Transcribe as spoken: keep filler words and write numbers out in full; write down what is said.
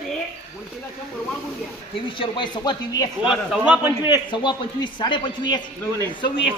गोलटीला शंभर मागून घ्या. तेवीसशे रुपये, सव्वा तेवीस. सव्वा पंचवीस. सव्वा पंचवीस, साडे पंचवीस, सव्वीस.